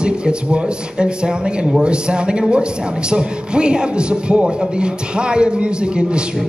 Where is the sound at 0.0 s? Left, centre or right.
Centre.